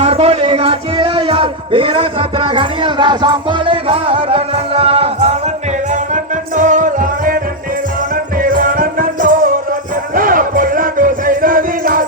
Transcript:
மொழி காட்சியால் வீர சத்திரகணியில் ராசம்பொழி. பொல்லாங்கு செய்ததினால்.